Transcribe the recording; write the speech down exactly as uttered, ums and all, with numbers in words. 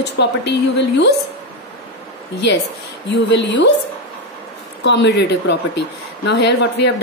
Which property you will use? Yes, you will use commutative property. Now here what we have